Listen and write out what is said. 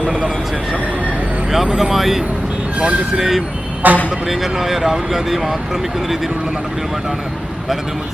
നടന്നതിന് ശേഷം വ്യാപകമായി കോൺഗ്രസിനെയും നമ്മുടെ പ്രിയങ്കരനായ രാഹുൽ ഗാന്ധിയെയും ആക്രമിക്കുന്ന രീതിയിലുള്ള നടപടികളുമായിട്ടാണ് നരേന്ദ്രമോദി.